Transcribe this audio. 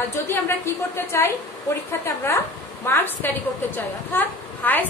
যদি আমরা কি করতে চাই, পরীক্ষাতে আমরা মার্কস ক্যারি করতে চাই, অর্থাৎ হাই।